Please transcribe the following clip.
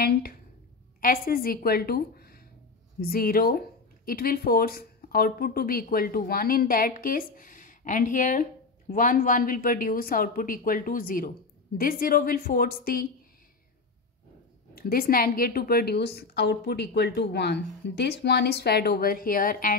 And S is equal to 0, it will force output to be equal to 1 in that case, and here 1 1 will produce output equal to 0. This 0 will force this NAND gate to produce output equal to 1. This 1 is fed over here and